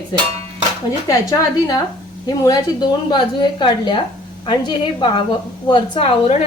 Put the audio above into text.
म्हणजे त्याच्या आधी ना हे मुळ्याची दोन बाजू हे काढल्या आणि जे हे वरचं आवरण.